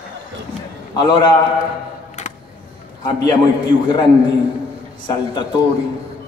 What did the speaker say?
Allora abbiamo i più grandi saltatori.